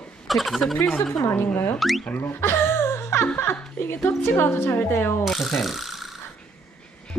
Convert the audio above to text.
백수 필수품 아닌가요? 별로. 이게 터치가 아주 잘 돼요. 태생.